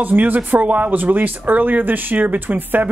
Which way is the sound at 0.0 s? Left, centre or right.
Right.